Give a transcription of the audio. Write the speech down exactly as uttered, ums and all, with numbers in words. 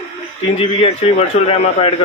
तीन G B की actually virtual RAM आप ऐड कर।